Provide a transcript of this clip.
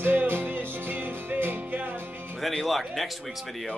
With any luck, next week's video